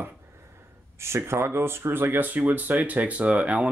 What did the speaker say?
Chicago screws, I guess you would say. Takes a Allen